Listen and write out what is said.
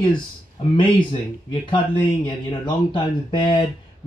Is amazing. We are cuddling and, you know, long time in bed.